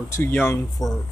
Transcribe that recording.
Too young for